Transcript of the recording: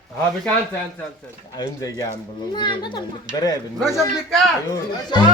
হ্যাঁ বিকা আনছে আনছে আনছে আইন জায়গা আমি বললাম বেরে। রসদ বিকা।